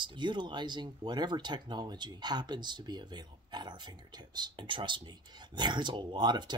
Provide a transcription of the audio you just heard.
Utilizing whatever technology happens to be available at our fingertips. And trust me, there's a lot of